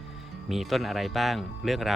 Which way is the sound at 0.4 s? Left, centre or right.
Centre.